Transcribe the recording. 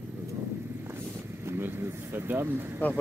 Wir müssen es verdammt.